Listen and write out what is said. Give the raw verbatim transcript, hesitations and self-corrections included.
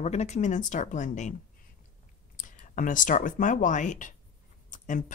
We're gonna come in and start blending. I'm gonna start with my white and